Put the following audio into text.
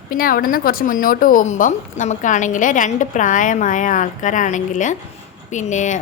പിന്നെ അവിടെ നിന്ന് കുറച്ച് മുന്നോട്ട് പോകുമ്പം നമുക്കാണെങ്കിൽ രണ്ട് പ്രായമായ ആൾക്കാരാണെങ്കിൽ പിന്നെ.